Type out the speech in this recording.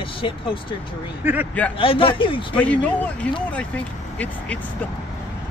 A shit poster dream. Yeah, I'm not even kidding. But you know what? You know what I think? It's the.